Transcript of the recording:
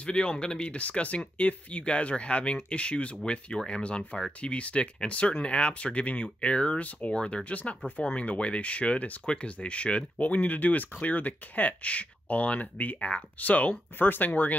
Video, I'm going to be discussing if you guys are having issues with your Amazon Fire TV Stick and certain apps are giving you errors or they're just not performing the way they should, as quick as they should. What we need to do is clear the cache on the app. So first thing we're going